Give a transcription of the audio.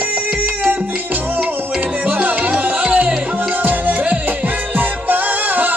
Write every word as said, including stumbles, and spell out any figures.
Destino Vamos arriba, dale. Vele.